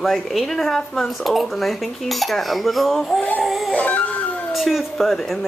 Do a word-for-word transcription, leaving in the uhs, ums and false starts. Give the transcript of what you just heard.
Like eight and a half months old, and I think he's got a little tooth bud in there.